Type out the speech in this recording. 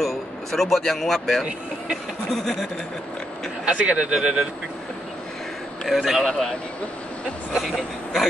Seru buat yang nguap, Bel. Asik ada. Ya udah. Salah lagi gua.